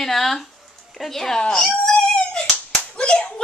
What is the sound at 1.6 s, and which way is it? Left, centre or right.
Cat, centre.